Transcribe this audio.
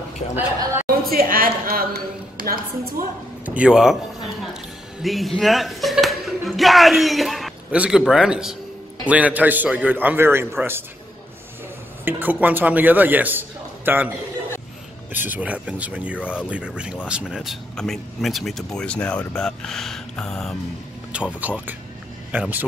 Okay, I'm I want to add nuts into it. You are? These nuts. Got it! Those are good brownies. Lena, it tastes so good. I'm very impressed. We cook one time together? Yes. Done. This is what happens when you leave everything last minute. I mean, meant to meet the boys now at about 12 o'clock, and I'm still